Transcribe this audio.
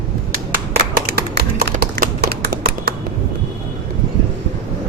(no speech)